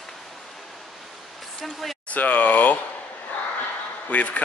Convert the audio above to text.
Simply. So, we've come.